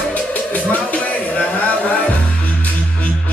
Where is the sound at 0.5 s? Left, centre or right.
Left.